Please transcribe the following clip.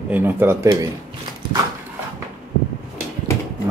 En nuestra TV.